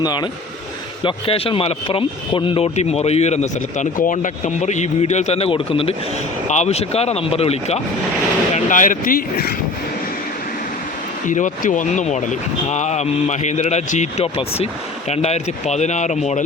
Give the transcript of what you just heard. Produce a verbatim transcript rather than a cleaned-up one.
ാണ്. ലൊക്കേഷൻ മലപ്പുറം കൊണ്ടോട്ടി മൊറയൂർ എന്ന സ്ഥലത്താണ്. കോൺടാക്ട് നമ്പർ ഈ വീഡിയോയിൽ തന്നെ കൊടുക്കുന്നുണ്ട്. ആവശ്യക്കാരുടെ നമ്പർ വിളിക്കുക. രണ്ടായിരത്തി ഇരുപത്തി ഒന്ന് മോഡൽ മഹീന്ദ്രയുടെ ജീറ്റോ പ്ലസ്, രണ്ടായിരത്തി പതിനാറ് മോഡൽ.